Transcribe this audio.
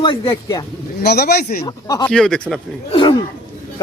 দেখতে। মজা পাইছেন? কিভাবে দেখছেন আপনি?